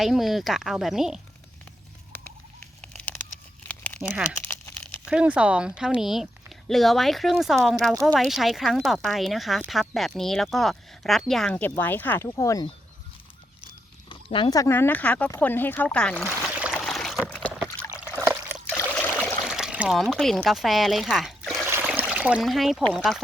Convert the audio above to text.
มือกะเอาแบบนี้ เนี่ยค่ะ ครึ่งซองเท่านี้ เหลือไว้ครึ่งซองเราก็ไว้ใช้ครั้งต่อไปนะคะ พับแบบนี้แล้วก็รัดยางเก็บไว้ค่ะทุกคน หลังจากนั้นนะคะก็คนให้เข้ากัน หอมกลิ่นกาแฟเลยค่ะ คนให้ผงกาแฟ